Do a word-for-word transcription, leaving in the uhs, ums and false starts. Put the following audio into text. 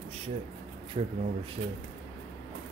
Shit. Tripping over shit.